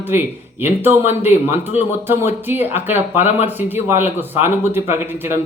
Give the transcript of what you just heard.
ఎంతో మంది మంత్రులు మొత్తం వచ్చి అక్కడ పరామర్శించి వాళ్లకు సానుభూతి ప్రకటించడం.